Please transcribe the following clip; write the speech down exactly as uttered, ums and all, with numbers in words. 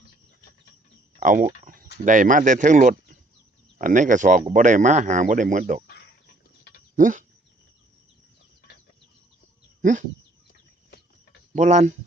เอาได้มาแต่เทิงรถ อันในกระสอบก็บ่ได้มาหาบ่ได้หมดดอก ฮึ ฮึ บ่ลั่น